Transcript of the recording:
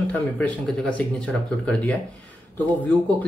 Thumb impression की जगह signature upload कर दिया है, तो वो व्यू को।